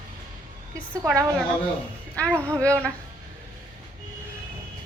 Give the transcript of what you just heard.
কিছু করা হলো না, আর হবেও না।